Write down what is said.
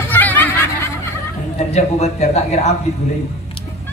Enten jhâ' kobâtèr, ta' kèra abit ghulâ.